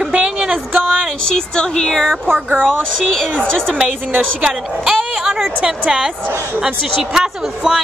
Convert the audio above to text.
Companion is gone and she's still here. Poor girl. She is just amazing though. She got an A on her temp test. So she passed it with flying